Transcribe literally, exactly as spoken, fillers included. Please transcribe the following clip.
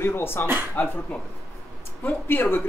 Сам Альфред Нобель. Ну, первый.